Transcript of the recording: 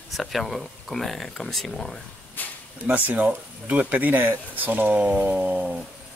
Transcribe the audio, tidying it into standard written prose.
Sappiamo come si muove. Massimo, due pedine sono